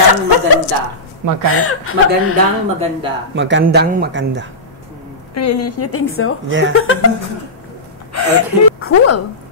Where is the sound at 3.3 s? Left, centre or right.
Right.